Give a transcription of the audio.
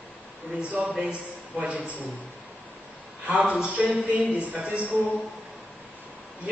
Result-based budgeting. How to strengthen the statistical.